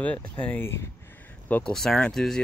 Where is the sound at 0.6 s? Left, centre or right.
Left.